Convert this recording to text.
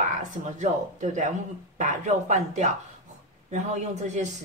啊，什么肉，对不对？我们把肉换掉，然后用这些食。